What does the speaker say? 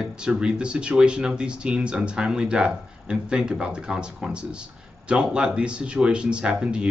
To read the situation of these teens' untimely death and think about the consequences. Don't let these situations happen to you.